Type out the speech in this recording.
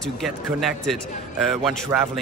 To get connected when traveling.